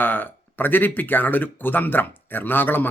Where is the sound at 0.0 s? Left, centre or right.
Left.